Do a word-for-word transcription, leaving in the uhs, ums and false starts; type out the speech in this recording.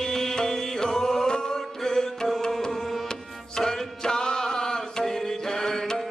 ओट तू सच्चा सिरजन।